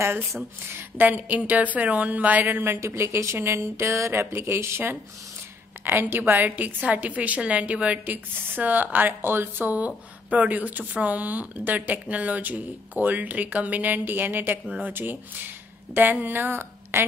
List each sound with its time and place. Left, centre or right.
0.9 s speech: right
2.4 s a woman's voice: right